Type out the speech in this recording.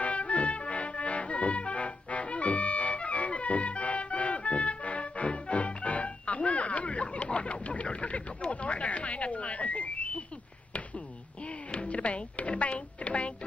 Ooh, come on now. Give me that. No, that's mine, that's mine. To the bank, to the bank, to the bank.